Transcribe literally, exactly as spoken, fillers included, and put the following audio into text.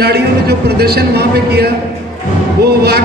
खिलाड़ियों ने जो प्रदर्शन वहाँ पे किया वो।